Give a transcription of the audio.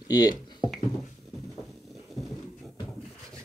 Yeah.